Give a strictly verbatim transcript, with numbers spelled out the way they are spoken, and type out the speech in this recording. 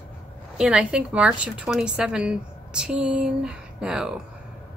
In I think March of twenty seventeen, no.